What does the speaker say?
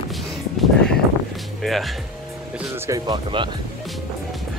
Yeah, this is the skate park I'm at.